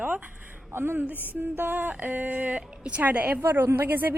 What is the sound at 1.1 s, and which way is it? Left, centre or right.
Music, right.